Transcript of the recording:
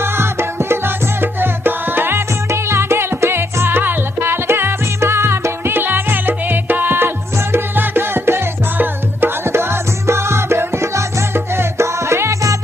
भिवंडीला गेलते काल. भिवंडीला गेलते काल, काल ग भीमा भिवंडीला गेलते काल. भिवंडीला गेलते काल, काल ग भीमा भिवंडीला गेलते काल. अरे.